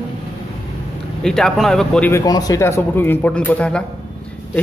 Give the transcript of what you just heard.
ଏଇଟା ଆପଣ ଏବେ କରିବେ କ'ଣ, ସେଇଟା ସବୁଠୁ ଇମ୍ପୋର୍ଟାଣ୍ଟ କଥା ହେଲା।